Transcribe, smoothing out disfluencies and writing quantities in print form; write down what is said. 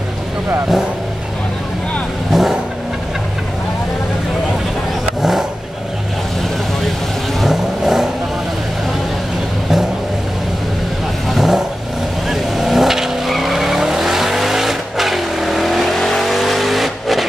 (no speech)